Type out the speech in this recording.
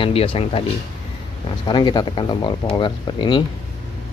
BIOS yang tadi. Nah, sekarang kita tekan tombol power seperti ini.